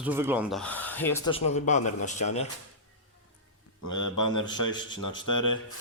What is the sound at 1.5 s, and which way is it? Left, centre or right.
Speech, centre.